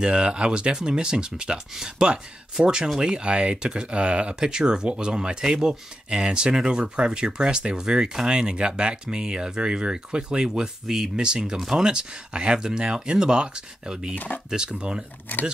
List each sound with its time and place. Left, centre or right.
0.0 s speech: centre
4.5 s speech: centre
14.1 s speech: left
14.5 s speech: right